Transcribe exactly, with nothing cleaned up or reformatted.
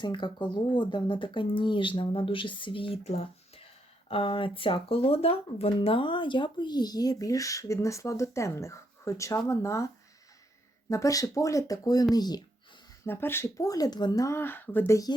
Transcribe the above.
Колода, вона така ніжна, вона дуже світла. А ця колода, вона, я би її більш віднесла до темних, хоча вона, на перший погляд, такою не є. На перший погляд, вона видає.